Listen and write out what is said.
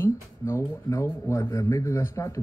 No, well, maybe that's not the